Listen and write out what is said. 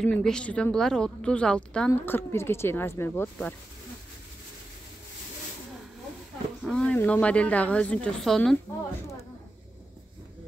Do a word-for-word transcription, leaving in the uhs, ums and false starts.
Бир миң беш жүздөн булар, отуз алтыдан кырк бирге чейин размер болот булар. Ай, мына модель дагы өзүнчө сонун.